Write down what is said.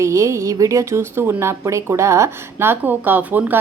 ఈ వీడియో చూస్తూ ఉన్నప్పుడే కూడా నాకు ఒక ఫోన్ కాల్.